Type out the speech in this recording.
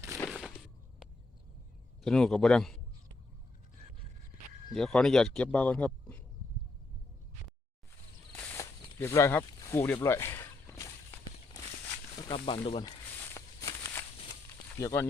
ธนูกับบ่ดัง เดี๋ยวขออนุญาตเก็บบ้าก่อนครับ เรียบร้อยครับ กู้เรียบร้อย ก็กลับบ้านดูบัน เปียกก่อน